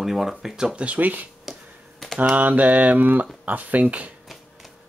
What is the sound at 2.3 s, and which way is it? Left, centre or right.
Speech, right.